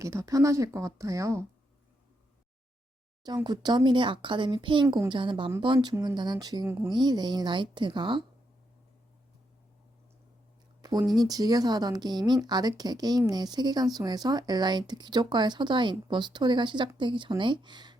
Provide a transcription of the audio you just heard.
더 편하실 것 같아요. 9.1의 아카데미 페인 공자는 만번 죽는다는 주인공이 레인 라이트가 본인이 즐겨서 하던 게임인 아르케 게임 내 세계관 속에서 엘라이트 귀족과의 서자인 뭐 스토리가 시작되기 전에.